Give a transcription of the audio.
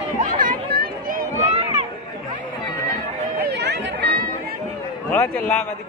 थोड़ा चल रहा है।